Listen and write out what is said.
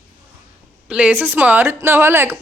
Places మారుతున్నావా లేక?